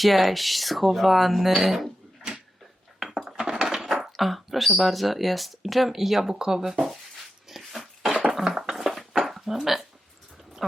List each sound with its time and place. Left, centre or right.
0.0 s speech: centre
3.0 s dishes: centre
3.3 s a sound: centre
3.6 s dishes: centre
4.8 s speech: centre
7.4 s dog: centre
8.5 s a sound: centre